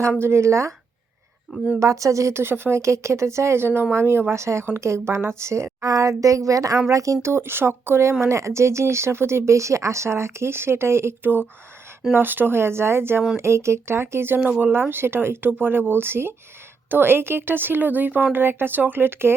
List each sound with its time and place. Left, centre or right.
0.2 s a woman's voice: right
1.8 s a woman's voice: right
5.8 s a woman's voice: right